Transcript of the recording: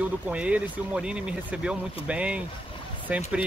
Com eles, e o Morini me recebeu muito bem, sempre.